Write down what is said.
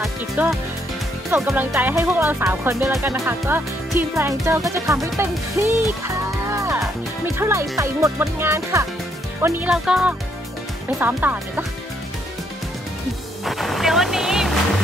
กิจก็ ส่งกำลังใจให้พวกเราสามคนด้วยแล้วกันนะคะ ก็ทีม Triangle ก็จะทำให้เต็มที่ค่ะ มีเท่าไหร่ใส่หมดบนงานค่ะ วันนี้เราก็ ไปซ้อมต่อนะจ๊ะ เดี๋ยววันนี้